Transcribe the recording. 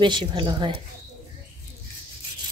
বেশি ভালো হয়।